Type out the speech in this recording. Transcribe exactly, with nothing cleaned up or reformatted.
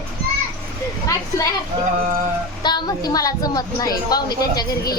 तर म्हणते मला जमत नाही, पाहुणे त्यांच्या घरी गेली.